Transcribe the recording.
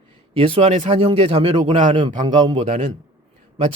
예수 안에 산 형제 자매로구나 하는 반가움보다는 마치